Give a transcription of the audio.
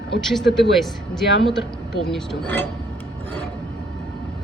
Очистити весь діаметр повністю.